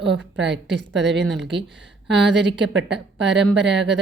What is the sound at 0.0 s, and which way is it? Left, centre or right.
Speech, right.